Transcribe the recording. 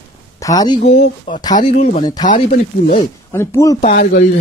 थारीगो थारी रुल भने थारी पनि पुल है, अनि पुल पार।